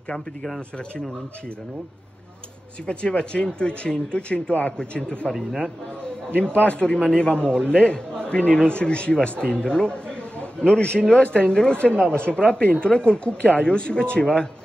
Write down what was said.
Campi di grano saraceno non c'erano, si faceva 100 e 100, 100 acqua e 100 farina, l'impasto rimaneva molle, quindi non si riusciva a stenderlo. Non riuscendo a stenderlo si andava sopra la pentola e col cucchiaio si faceva.